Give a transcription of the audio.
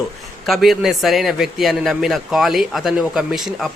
కబీర్నే సరైన వ్యక్తి అని నమ్మిన కాళీ అతన్ని ఒక మిషన్.